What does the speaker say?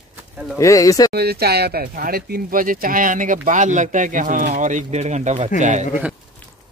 ये इसे बजे चाय आता है, 3:30 बजे चाय आने के बाद लगता है कि हाँ और 1-1.5 घंटा बचा है।